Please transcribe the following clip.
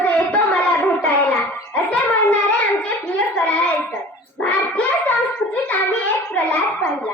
येतो मला भेटायला, असे म्हणणारे आमचे प्रिय कराळे सर. भारतीय संस्कृतीत आम्ही एक प्रल्हाद पाहिला.